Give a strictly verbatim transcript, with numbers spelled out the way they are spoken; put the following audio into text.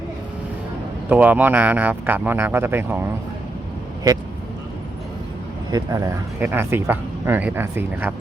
ตัวหม้อน้ำนะครับ กาบหม้อน้ำก็จะเป็นของ H H อะไร H R C ป่ะ เออ H R C นะครับ